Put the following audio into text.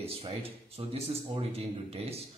Right? So this is already into days.